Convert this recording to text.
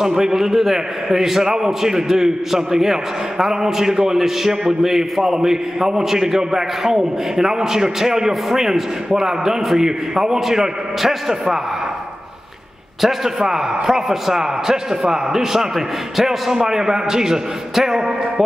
Some people to do that. But he said, I want you to do something else. I don't want you to go in this ship with me and follow me. I want you to go back home, and I want you to tell your friends what I've done for you. I want you to testify. Testify, prophesy, testify, do something. Tell somebody about Jesus. Tell